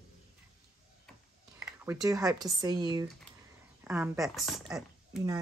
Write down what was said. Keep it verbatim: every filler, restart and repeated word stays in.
We do hope to see you um, back at, you know,